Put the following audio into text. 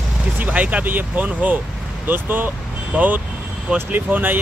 किसी भाई का भी ये फ़ोन हो दोस्तों, बहुत कॉस्टली फ़ोन है।